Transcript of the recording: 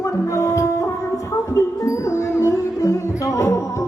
วนน้อง โชคดีมาก นี้ตีสอง